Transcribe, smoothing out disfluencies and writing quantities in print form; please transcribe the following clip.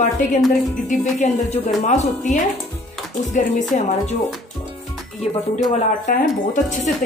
आटे के अंदर, डिब्बे के अंदर जो गर्माश होती है, उस गर्मी से हमारा जो ये भटूरे वाला आटा है बहुत अच्छे से।